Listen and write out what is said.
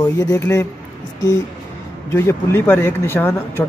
तो ये देख लें, इसकी जो ये पुल्ली पर एक निशान छोटा।